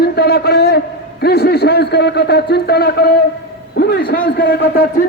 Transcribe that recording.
চিন্তা না করে, কৃষি সংস্কারের কথা চিন্তা না করে, ভূমি সংস্কারের কথা।